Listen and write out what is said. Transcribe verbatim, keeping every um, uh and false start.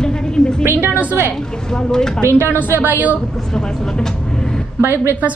Printer নোচোৱে, printer নোচোৱে বায়ু। বায়ুক breakfast.